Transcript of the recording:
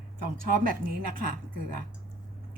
2 ช้อนแบบนี้นะคะ เกลือ